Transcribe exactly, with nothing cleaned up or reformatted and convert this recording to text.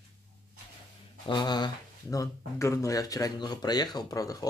А, но дурно, я вчера немного проехал, правда,